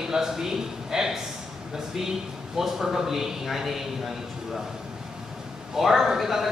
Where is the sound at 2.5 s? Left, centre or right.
Centre.